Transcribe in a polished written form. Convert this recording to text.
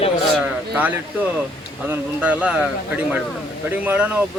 ಕಾಲಿಟ್ಟು ಅದನ್ನು ರುಂಡ ಎಲ್ಲ ಕಡಿ ಮಾಡಿಬಿಟ್ಟ. ಕಡಿ ಮಾಡೋಣ ಒಬ್ಬ.